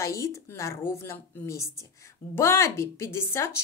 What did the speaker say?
Стоит на ровном месте. Бабе 54.